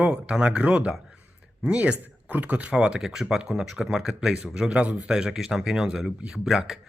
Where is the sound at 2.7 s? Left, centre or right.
Centre.